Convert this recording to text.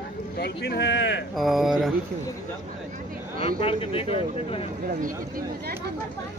Dolphin है। और।